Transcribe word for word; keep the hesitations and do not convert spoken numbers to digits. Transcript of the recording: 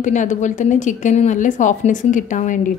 പിന്നെ അതുപോലെ തന്നെ ചിക്കന് നല്ല സോഫ്റ്റ്നെസ്സും കിട്ടാൻ വേണ്ടിയിട്ട്.